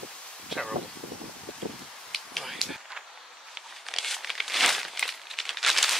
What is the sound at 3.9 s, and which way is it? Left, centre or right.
Crumpling, centre.